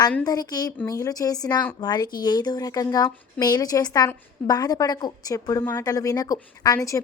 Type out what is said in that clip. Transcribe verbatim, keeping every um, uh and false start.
అందరికీ మేలు చేసిన వారికి ఏదో రకంగా మేలు చేస్తాను, బాధపడకు, చెప్పుడు మాటలు వినకు అని చెప్పి.